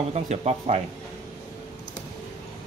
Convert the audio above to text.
ไม่ต้องเสียบปลั๊กไฟ